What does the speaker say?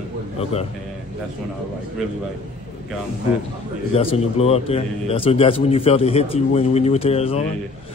Okay. And that's when I really got on the map. Yeah. That's when you blew up there? Yeah. That's when you felt it hit you when you went to Arizona? Yeah.